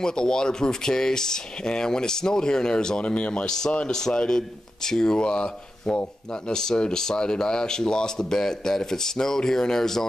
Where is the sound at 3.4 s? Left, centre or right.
Centre.